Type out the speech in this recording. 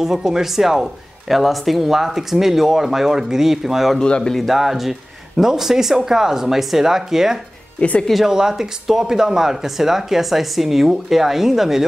Luva comercial. Elas têm um látex melhor, maior grip, maior durabilidade. Não sei se é o caso, mas será que é? Esse aqui já é o látex top da marca. Será que essa SMU é ainda melhor?